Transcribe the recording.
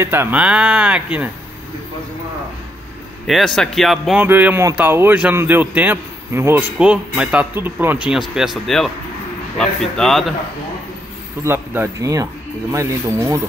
Eita máquina! Essa aqui, a bomba eu ia montar hoje, já não deu tempo, enroscou, mas tá tudo prontinho as peças dela, lapidada, tudo lapidadinho, ó, coisa mais linda do mundo.